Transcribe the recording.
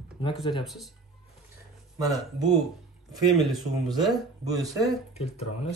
Nima kuzatyapsiz? Mana bu family suvimiz, bu esa Filtroni.